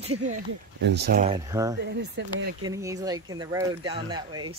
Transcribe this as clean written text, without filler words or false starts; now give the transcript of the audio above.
Inside, huh? The innocent mannequin, he's like in the road down that way.